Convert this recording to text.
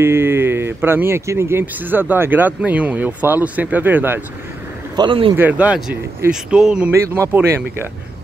E para mim aqui ninguém precisa dar agrado nenhum, eu falo sempre a verdade. Falando em verdade, eu estou no meio de uma polêmica.